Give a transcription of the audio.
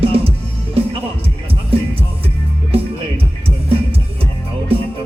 เอาบอกสื่อละครับติดชอบ เลยนะเบิ่งหนังจากรอบเก่ารอบเก่า